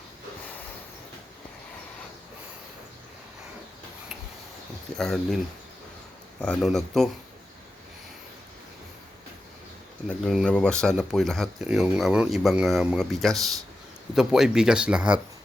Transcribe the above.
Si Arlene, ano na to? Talagang nababasa na po lahat yung ibang mga bigas. Ito po ay bigas lahat.